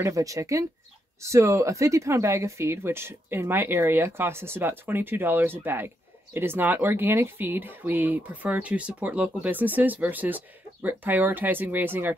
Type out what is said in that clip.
Of a chicken. So a 50-pound bag of feed, which in my area costs us about $22 a bag. It is not organic feed. We prefer to support local businesses versus prioritizing raising our